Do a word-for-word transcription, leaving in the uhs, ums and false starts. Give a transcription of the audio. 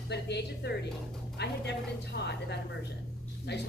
But at the age of thirty, I had never been taught about immersion. So I just